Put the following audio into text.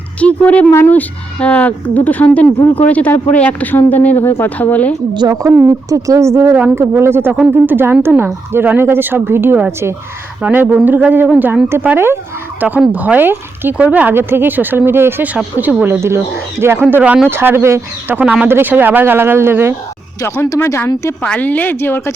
কি করে মানুষ দুটো সন্তান ভুল করেছে, তারপরে একটা সন্তানের হয়ে কথা বলে? যখন মিথ্যে কেস দেবে রনকে বলেছে, তখন কিন্তু জানতো না যে রনের কাছে সব ভিডিও আছে। রনের বন্ধুর কাছে যখন জানতে পারে, তখন ভয়ে কি করবে, আগে থেকেই সোশ্যাল মিডিয়ায় এসে সব কিছু বলে দিল যে এখন তো রনও ছাড়বে, তখন আমাদের সবাই আবার গালাগাল দেবে। যখন তোমরা জানতে পারলে যে ওর কাছে।